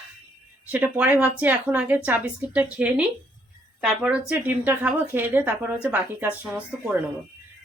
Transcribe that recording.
সেটা পরে ভাবছি, এখন আগে চা বিস্কিটটা খেয়ে নিই, তারপর হচ্ছে ডিমটা খাবো, খেয়ে দিয়ে তারপর হচ্ছে বাকি কাজ সমস্ত করে নেবো।